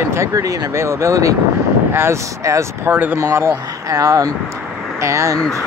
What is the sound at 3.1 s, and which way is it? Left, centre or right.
Speech, right.